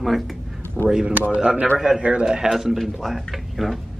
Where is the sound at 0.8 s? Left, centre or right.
Left.